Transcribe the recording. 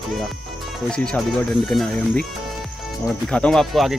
ये रहा। तो इसी शादी को अटेंड करने आए हम भी, और दिखाता हूँ आपको आगे।